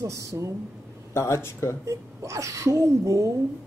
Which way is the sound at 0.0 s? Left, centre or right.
Right.